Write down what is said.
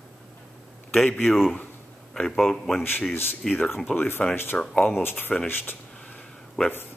Debut a boat when she's either completely finished or almost finished with.